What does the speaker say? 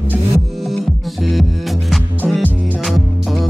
Du ser kun mine.